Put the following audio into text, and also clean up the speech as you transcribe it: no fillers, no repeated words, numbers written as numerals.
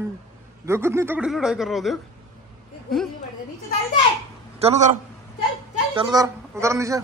देख कितनी तगड़ी लड़ाई कर रहा हूँ, देख। चलो उधर, चल उधर, उधर नीचे।